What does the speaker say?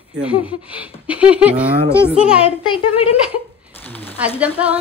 சரி சரி, அடுத்த ஐட்டம் விடுங்க. அதுதான்.